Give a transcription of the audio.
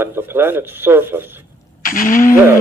The planet's surface.